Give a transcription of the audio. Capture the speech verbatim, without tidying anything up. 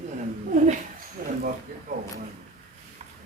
เมื่อนั้นเมื่อนั้นบอกเจ็ดเก้ามัน